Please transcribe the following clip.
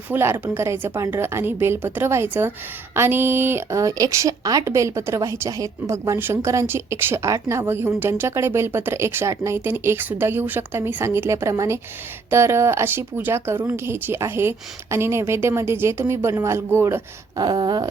फुल अर्पण करायचं पांढरं आणि बेलपत्र व्हायचं आणि 108 बेलपत्र व्हायचे आहेत. भगवान शंकरांची 108 नावं घेऊन, ज्यांच्याकडे बेलपत्र 108 नाही त्यांनी एकसुद्धा घेऊ शकता मी सांगितल्याप्रमाणे. तर अशी पूजा करून घ्यायची आहे आणि नैवेद्यामध्ये जे तुम्ही बनवाल गोड.